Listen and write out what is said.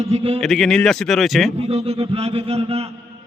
এদিকে নীল জার্সিতে রয়েছে।